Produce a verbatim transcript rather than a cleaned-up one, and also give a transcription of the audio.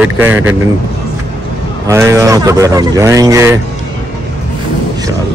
Wait करें, attendant आएगा तो फिर हम जाएंगे। इंशाअल्लाह।